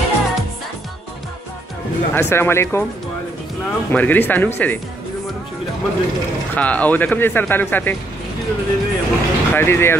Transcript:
السلام علیکم. وعلیکم السلام. مرګري، ستا نوم څه دی؟ زما نوم شکیل احمد دی. ښه، او د کوم ځای سره تعلق ساتې؟ ښه، دې ځای.